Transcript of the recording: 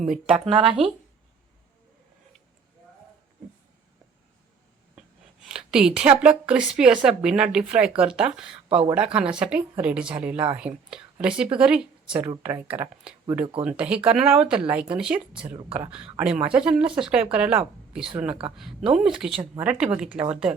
मीठ टाकणार आहे. ते इथे आपला क्रिस्पी असा बिना डीप फ्राय करता पाववडा खाण्यासाठी रेडी झालेला आहे. रेसिपी घरी जरूर ट्राय करा. व्हिडिओ कोणत्याही कारणावर आवडतं लाईक आणि शेअर जरूर करा आणि माझ्या चॅनलला सबस्क्राईब करायला विसरू नका. नवमीज किचन मराठी बघितल्याबद्दल.